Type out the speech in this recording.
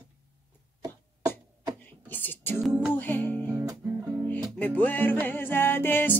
Y si tu mujer me vuelves a.